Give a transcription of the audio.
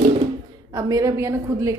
अब मेरा भी है ना खुद।